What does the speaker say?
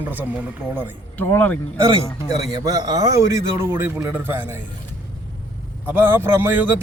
സംഭവം ട്രോൾ ഇറങ്ങി. ട്രോൾ ഇറങ്ങി. ഇറങ്ങി. അപ്പോൾ ആ ഒരു ഇതോടുകൂടി പുള്ളിയുടെ ഒരു ഫാനായി. അപ്പോൾ ആ ഭ്രമയുഗത്തിൽ.